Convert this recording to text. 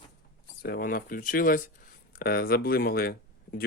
Все, вона включилась. Заблимали.